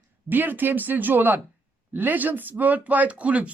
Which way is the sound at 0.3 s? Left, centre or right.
Right.